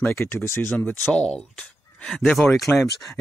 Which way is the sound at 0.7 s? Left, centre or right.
Centre.